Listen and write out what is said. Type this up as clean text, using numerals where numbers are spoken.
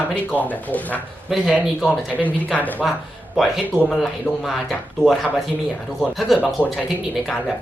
ไม่ได้กรองแบบผมนะ ไม่ได้ใช้อันนี้กรองแต่ใช้เป็นวิธีการแบบว่าปล่อยให้ตัวมันไหลลงมาจากตัวทาบาทิเมียทุกคน ถ้าเกิดบางคนใช้เทคนิคในการแบบ